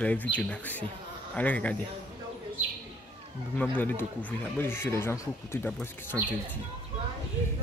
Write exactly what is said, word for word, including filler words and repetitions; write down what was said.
Avez vu Dieu merci. Allez regarder. Vous-même, vous allez découvrir. Avant de juger les gens, il faut écouter d'abord ce qu'ils sont en train de dire.